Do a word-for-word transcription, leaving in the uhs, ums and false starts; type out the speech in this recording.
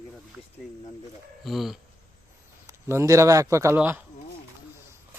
ಬಿಸಿಲಿಂದ ನಂದಿರೋ. ಹ್ಞೂ, ನೊಂದಿರವೇ ಹಾಕ್ಬೇಕಲ್ವಾ? ಹ್ಞೂ.